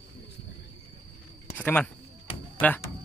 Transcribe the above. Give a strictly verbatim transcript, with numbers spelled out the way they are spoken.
Saktiman. Lah.